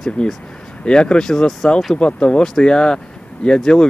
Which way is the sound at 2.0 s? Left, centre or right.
Left.